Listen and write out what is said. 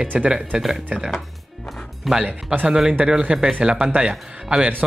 etcétera, etcétera, etcétera. Vale, pasando al interior del GPS, la pantalla. A ver, son